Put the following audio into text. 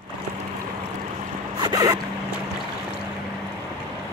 (no speech)